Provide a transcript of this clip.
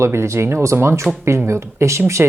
Olabileceğini o zaman çok bilmiyordum. Eşim şey.